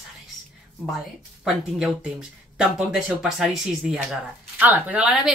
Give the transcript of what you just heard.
Res. Vale? Quan tingueu temps. Tampoc deixeu passar-hi 6 dies ara. Ala, doncs a la nevera.